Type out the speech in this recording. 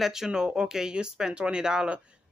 Let you know, okay, you spent $20.